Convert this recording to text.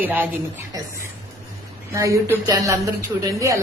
రాగిని. నా YouTube channel అందరూ చూడండి.